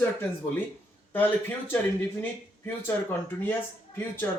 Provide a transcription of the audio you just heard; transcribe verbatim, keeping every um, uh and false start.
Tense বলি, তাহলে future indefinite, future continuous, future.